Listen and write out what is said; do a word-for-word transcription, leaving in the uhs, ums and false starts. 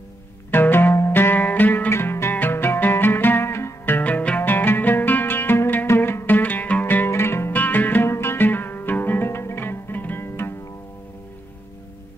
(no speech)